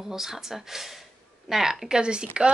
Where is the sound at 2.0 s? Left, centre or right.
Right.